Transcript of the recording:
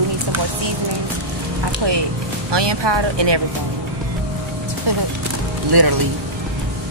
We need some more seasoning. I put onion powder in everything. Literally.